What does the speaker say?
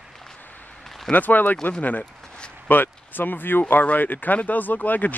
And that's why I like living in it. But some of you are right, it kind of does look like a